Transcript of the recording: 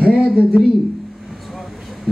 Had a dream.